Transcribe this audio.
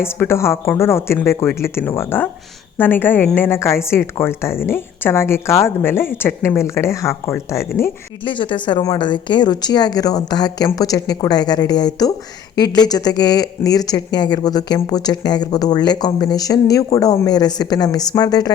ಕಾಯಿಸ್ಬಿಟ್ಟು ಹಾಕ್ಕೊಂಡು ನಾವು ತಿನ್ನಬೇಕು ಇಡ್ಲಿ ತಿನ್ನುವಾಗ. ನಾನೀಗ ಎಣ್ಣೆನ ಕಾಯಿಸಿ ಇಟ್ಕೊಳ್ತಾ ಇದ್ದೀನಿ. ಚೆನ್ನಾಗಿ ಕಾದ ಮೇಲೆ ಚಟ್ನಿ ಮೇಲ್ಗಡೆ ಹಾಕ್ಕೊಳ್ತಾ ಇದ್ದೀನಿ. ಇಡ್ಲಿ ಜೊತೆ ಸರ್ವ್ ಮಾಡೋದಕ್ಕೆ ರುಚಿಯಾಗಿರುವಂತಹ ಕೆಂಪು ಚಟ್ನಿ ಕೂಡ ಈಗ ರೆಡಿ ಆಯಿತು. ಇಡ್ಲಿ ಜೊತೆಗೆ ನೀರು ಚಟ್ನಿ ಆಗಿರ್ಬೋದು, ಕೆಂಪು ಚಟ್ನಿ ಆಗಿರ್ಬೋದು, ಒಳ್ಳೆ ಕಾಂಬಿನೇಷನ್. ನೀವು ಕೂಡ ಒಮ್ಮೆ ರೆಸಿಪಿನ ಮಿಸ್ ಮಾಡದೆ ಟ್ರೈ.